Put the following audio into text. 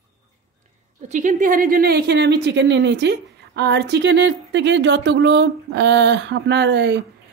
তো চিকেন তিহারির জন্য এখানে আমি চিকেন নিয়ে নিয়েছি। আর চিকেনের থেকে যতগুলো আপনার